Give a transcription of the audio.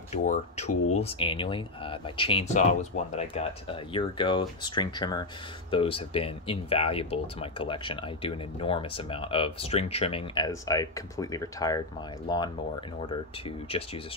Outdoor tools annually. My chainsaw was one that I got a year ago, string trimmer. Those have been invaluable to my collection. I do an enormous amount of string trimming as I completely retired my lawnmower in order to just use a